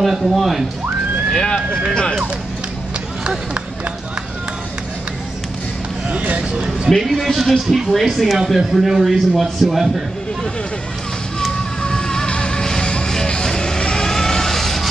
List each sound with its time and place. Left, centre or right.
0.0 s speech: centre
1.3 s speech: centre
6.0 s speech: right
7.0 s speech: centre
11.8 s music: centre